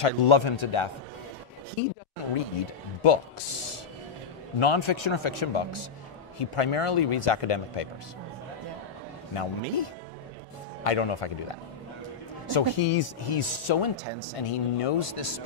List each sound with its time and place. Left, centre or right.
0.0 s speech: left
2.3 s speech: left
9.3 s speech: left